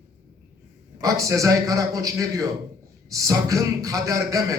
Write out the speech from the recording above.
Bak Sezai Karakoç ne diyor? Sakın kader deme.